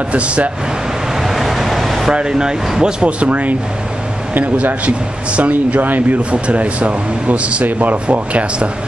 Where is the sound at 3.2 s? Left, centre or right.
Right.